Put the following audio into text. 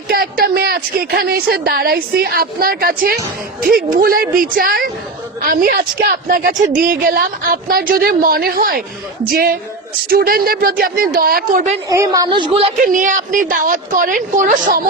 একটা মেয়ে আজকে এখানে এসে দাঁড়াইছি আপনার কাছে, ঠিক ভুলের বিচার আমি আজকে আপনার কাছে দিয়ে গেলাম। আপনার যদি মনে হয় যে স্টুডেন্টদের প্রতি আপনি দয়া করবেন, এই মানুষগুলোকে নিয়ে আপনি দাওয়াত করেন, কোনো সমস্যা।